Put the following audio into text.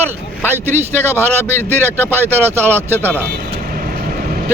35 টাকা ভাড়া বৃদ্ধির একটা পায়তারা চালাচ্ছে তারা।